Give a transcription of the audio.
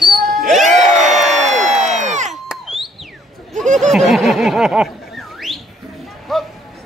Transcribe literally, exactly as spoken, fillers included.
Yeah!